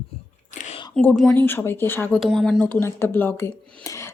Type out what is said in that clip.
Good morning সবাইকে, স্বাগতম আমার নতুন একটা ব্লগে।